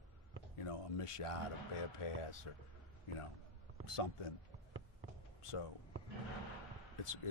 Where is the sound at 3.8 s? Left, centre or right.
Left.